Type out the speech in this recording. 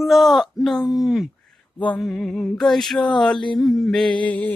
La nang wang gai sha lim me.